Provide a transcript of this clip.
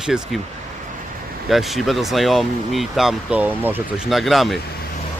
Sielskim. Jeśli będą znajomi tam, to może coś nagramy.